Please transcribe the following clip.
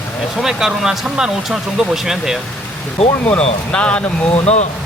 네, 소매가루는 한 35,000원 정도 보시면 돼요. 돌문어, 나는 문어.